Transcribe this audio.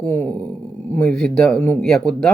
Ми ну, як от, да,